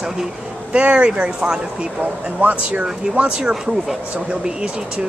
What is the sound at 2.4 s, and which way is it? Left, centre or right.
Speech, right.